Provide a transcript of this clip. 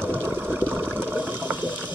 (no speech)